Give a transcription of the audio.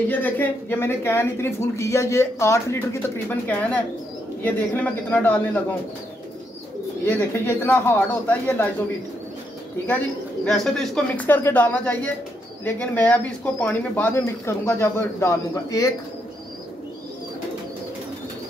ये देखें, ये मैंने कैन इतनी फुल की है, ये 8 लीटर की तकरीबन कैन है। ये देख लें मैं कितना डालने लगा हूँ। ये देखें, ये इतना हार्ड होता है ये लाइसोविट, ठीक है जी। वैसे तो इसको मिक्स करके डालना चाहिए, लेकिन मैं अभी इसको पानी में बाद में मिक्स करूँगा जब डालूंगा। एक।